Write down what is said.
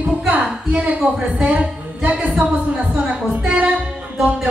Intibucá tiene que ofrecer, ya que somos una zona costera donde